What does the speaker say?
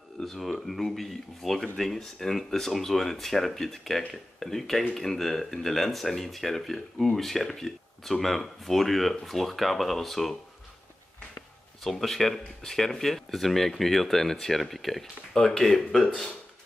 Zo newbie vlogger ding is, en is om zo in het schermpje te kijken. En nu kijk ik in de lens en niet in het schermpje. Oeh, schermpje. Zo mijn vorige vlogcamera was zo zonder schermpje. Dus daarmee ik nu heel de tijd in het schermpje kijk. Oké, but.